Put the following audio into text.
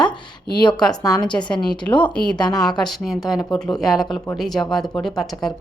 ఈ యొక్క స్నానం చేసే నీటిలో ఈ ధన ఆకర్షణీయమైన పొడులు, యాలకుల పొడి, జవ్వాది పొడి, పచ్చకర్పూరం.